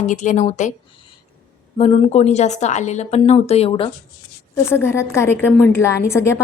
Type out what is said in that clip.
सांगितले नव्हते, म्हणून कोणी जास्त आलेलं पण नव्हतं एवढं. तसं घरात कार्यक्रम म्हटला आणि सगळ्या.